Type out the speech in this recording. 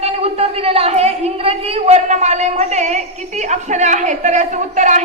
त्यांनी उत्तर दिलेलं आहे, इंग्रजी वर्णमालेमध्ये किती अक्षरे आहेत? तर याचं उत्तर आहे.